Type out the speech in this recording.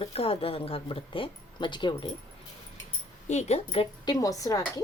ಆದಂಗೆ ಆಗ್ಬಿಡುತ್ತೆ ಮಜ್ಜಿಗೆ ಹುಳಿ. ಈಗ ಗಟ್ಟಿ ಮೊಸರು ಹಾಕಿ.